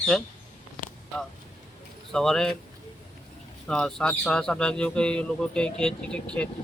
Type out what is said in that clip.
છે. સવારે 7, 7:30 વાગે જેવું કંઈ લોકો કંઈ કહે છે કે ખેતી.